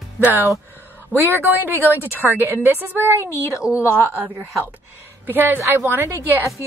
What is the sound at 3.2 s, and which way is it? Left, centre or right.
Speech, left.